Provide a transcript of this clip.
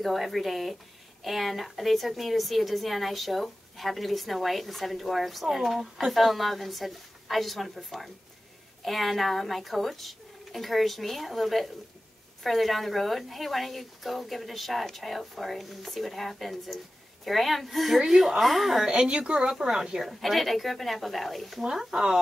Go every day, and they took me to see a Disney on Ice show. It happened to be Snow White and the Seven Dwarfs, and I fell in love and said, I just want to perform. And my coach encouraged me a little bit further down the road, hey, why don't you go give it a shot, try out for it, and see what happens. And here I am. Here you are. And you grew up around here, right? I did. I grew up in Apple Valley. Wow.